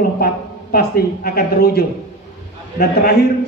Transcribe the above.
Pasti akan terwujud. Dan terakhir,